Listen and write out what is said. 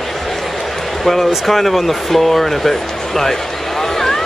Well, it was kind of on the floor and a bit like.